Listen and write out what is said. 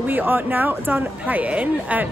We are now done playing.